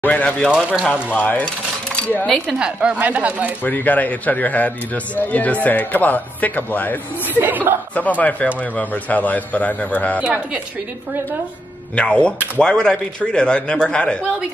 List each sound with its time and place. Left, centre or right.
0.0 s speech: centre
2.0 s a sound: centre
2.4 s speech: centre
3.6 s a man's voice: left
7.2 s speech: right
8.2 s a man's voice: centre
10.2 s a woman's voice: centre
11.9 s speech: centre